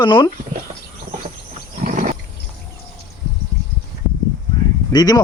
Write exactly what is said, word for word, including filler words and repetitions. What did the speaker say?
নুন দিয়ে দিব।